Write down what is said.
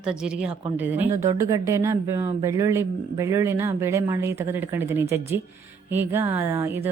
ಜೀರಿಗೆ ಹಾಕ್ಕೊಂಡಿದ್ದೀನಿ. ಒಂದು ದೊಡ್ಡ ಗಡ್ಡೆನ ಬೆಳ್ಳುಳ್ಳಿನ ಬೇಳೆ ಮಾಡಿ ತೆಗೆದಿಟ್ಕೊಂಡಿದ್ದೀನಿ ಜಜ್ಜಿ. ಈಗ ಇದು.